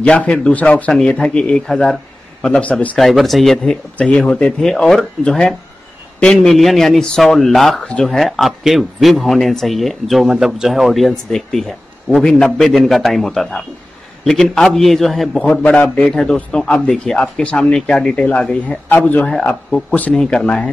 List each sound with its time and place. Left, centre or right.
0.0 s speech: centre
2.5 s speech: left
3.0 s speech: centre
4.0 s speech: centre
15.3 s speech: centre
18.9 s speech: left
19.2 s speech: centre